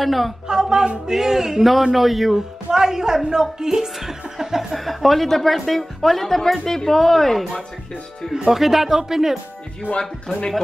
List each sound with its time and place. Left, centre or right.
0.0 s a woman's voice: centre
0.5 s a man's voice: centre
4.7 s a woman's voice: centre
8.5 s a man's voice: centre
9.9 s speech: centre